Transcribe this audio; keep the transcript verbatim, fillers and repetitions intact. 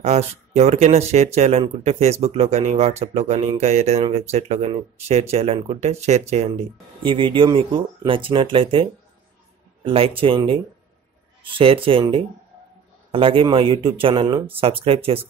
ఎవరికైనా షేర్ చేయాలనుకుంటే ఫేస్బుక్లో కానీ వాట్సాప్లో కానీ ఇంకా ఏదైనా వెబ్సైట్లో కానీ షేర్ చేయాలనుకుంటే షేర్ చేయండి. ఈ వీడియో మీకు నచ్చినట్లయితే లైక్ చేయండి, షేర్ చేయండి. అలాగే మా యూట్యూబ్ ఛానల్ను సబ్స్క్రైబ్ చేసుకోండి.